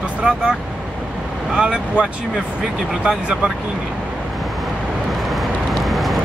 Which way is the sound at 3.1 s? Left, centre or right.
Centre.